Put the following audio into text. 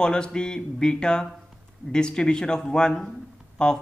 Follows the beta distribution of 1 of.